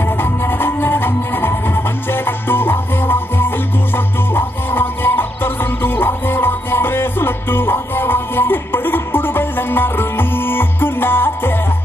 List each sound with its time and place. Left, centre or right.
0.2 s music: left